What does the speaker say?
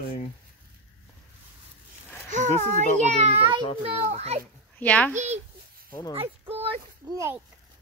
This is about where the end of our property is, I think. Yeah? Hold on. I saw a snake.